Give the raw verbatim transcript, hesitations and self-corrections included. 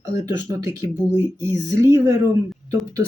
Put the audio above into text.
Але тошнотики були і з лівером, тобто.